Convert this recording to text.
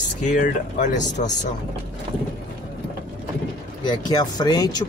Esquerda, olha a situação. E aqui à frente o